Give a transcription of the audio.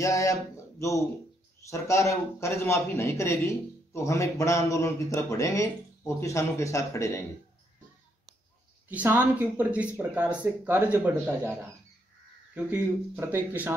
या जो सरकार है कर्ज माफी नहीं करेगी तो हम एक बड़ा आंदोलन की तरफ बढ़ेंगे और किसानों के साथ खड़े रहेंगे। किसान के ऊपर जिस प्रकार से कर्ज बढ़ता जा रहा है, क्योंकि प्रत्येक किसान।